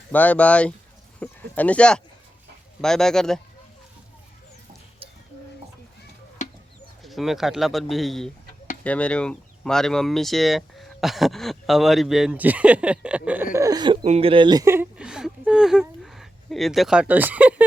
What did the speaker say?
Bye bye Anisha, bye bye કર દે. તમે ખાટલા પર બેસી ગઈ. એ મારી મમ્મી છે, અમારી બેન છે ઉંગરેલી. એ તો ખાટો છે.